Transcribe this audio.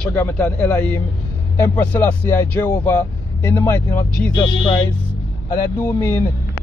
Tetragrammaton Elohim, Emperor Selassie, Jehovah, in the mighty name of Jesus Christ. And I do mean